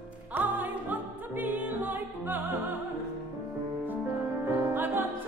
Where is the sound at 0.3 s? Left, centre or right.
Right.